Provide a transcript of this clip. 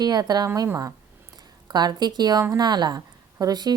यात्रा महिमा. कार्तिकेय म्हणाला, ऋषी.